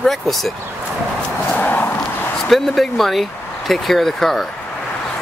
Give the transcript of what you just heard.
Prerequisite. Spend the big money, take care of the car.